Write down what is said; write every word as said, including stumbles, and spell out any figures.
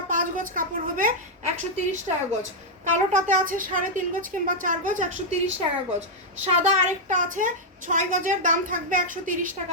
পাঁচ গজ কাপড় হবে, একশো তিরিশ টাকা গজ। কালোটাতে আছে সাড়ে তিন গজ কিংবা চার গজ, একশো তিরিশ টাকা গজ। সাদা আরেকটা আছে ছয় গজের, দাম থাকবে একশো তিরিশ টাকা।